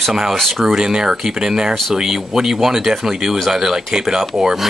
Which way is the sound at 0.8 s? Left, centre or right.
Centre.